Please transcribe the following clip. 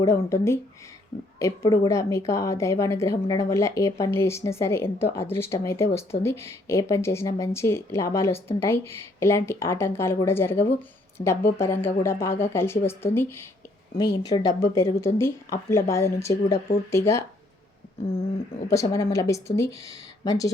కూడా ఉంటుంది. ఎప్పుడు కూడా మీకు ఆ దైవానుగ్రహం ఉండడం వల్ల ఏ పని చేసినా సరే ఎంతో అదృష్టం అయితే వస్తుంది. ఏ పని చేసినా మంచి లాభాలు వస్తుంటాయి. ఎలాంటి ఆటంకాలు కూడా జరగవు. డబ్బు పరంగా కూడా బాగా కలిసి వస్తుంది. మీ ఇంట్లో డబ్బు పెరుగుతుంది. అప్పుల బాధ నుంచి కూడా పూర్తిగా ఉపశమనం లభిస్తుంది. మంచి.